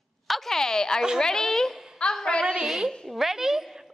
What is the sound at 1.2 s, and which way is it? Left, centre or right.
Speech, centre.